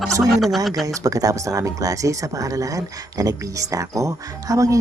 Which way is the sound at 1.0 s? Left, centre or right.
Right.